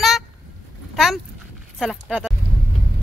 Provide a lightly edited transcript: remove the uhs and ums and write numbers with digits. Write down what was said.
ना, थांब, चला. आता.